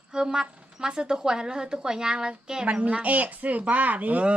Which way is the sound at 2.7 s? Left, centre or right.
Right.